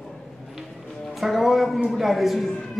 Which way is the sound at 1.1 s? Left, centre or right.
Centre.